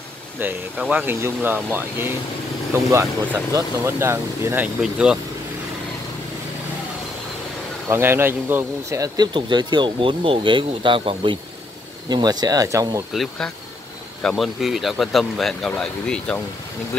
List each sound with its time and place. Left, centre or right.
0.4 s speech: right
4.6 s speech: centre
7.9 s speech: right
8.8 s speech: right
9.3 s speech: right
12.1 s speech: right
13.1 s speech: centre